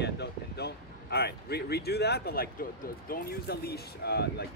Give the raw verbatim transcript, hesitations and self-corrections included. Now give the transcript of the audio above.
Yeah, don't, and don't. All right, re- redo that, but like, don't, don't use the leash. Uh, like.